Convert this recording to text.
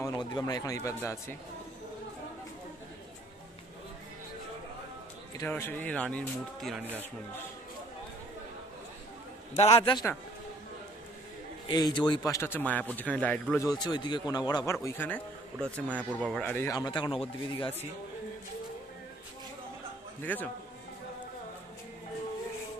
নবদ্বীপ আমরা এখন এই পাশে আছি। এটা হচ্ছে সেই রানীর মূর্তি, রানী রাসমণি। দাঁড়া, আর যাস না। এই যে ওই পাশটা হচ্ছে মায়াপুর, যেখানে লাইটগুলো জ্বলছে ওইদিকে কোনা বরাবর ওইখানে, ওটা হচ্ছে মায়াপুর বরাবর। আর এই আমরা তো এখন নবদ্বীপের দিকে আছি, দেখেছো?